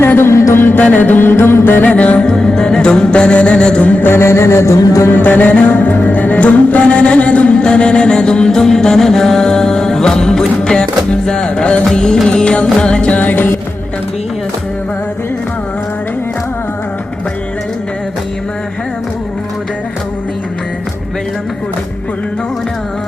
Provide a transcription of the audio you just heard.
ദും ദും തന ദും ദും തനന ദും തനനന ദും തനനന ദും ദും തനന ദും തനനന ദും തനനന ദും ദും തനന. വമ്പുറ്റ ഹംസ റളിയല്ലാഹു ചാടി തമ്പി അസ്വദിൽ മാറടാ. വള്ളൽ നബി മഹമൂദർ ഹൗളിന്ന് വെള്ളം കുടിക്കുന്നോനാ.